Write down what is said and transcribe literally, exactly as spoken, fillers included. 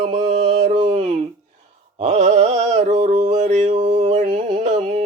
ஆரொருவர் இவ்வண்ணம்.